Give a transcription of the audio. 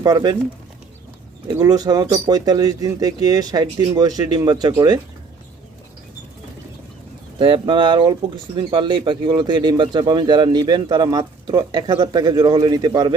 পারবেন। এগুলো সাধারণত 45 দিন থেকে 60 দিন বয়সে ডিম বাচ্চা করে। তাই আপনারা আর অল্প কিছুদিন পারলেই পাখিগুলো থেকে ডিম বাচ্চা পাবেন। যারা নেবেন তারা মাত্র 1000 টাকা জোড়া হলে নিতে পারবেন।